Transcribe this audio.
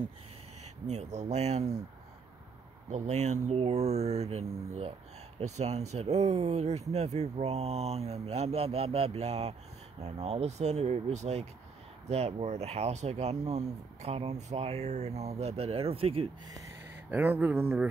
You know, the landlord and the son said, "Oh, there's nothing wrong," and blah, blah, blah, blah, blah. And all of a sudden it was like that where the house had caught on fire and all that. But I don't really remember.